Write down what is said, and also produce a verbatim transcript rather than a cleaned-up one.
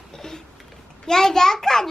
Ja, jag kan.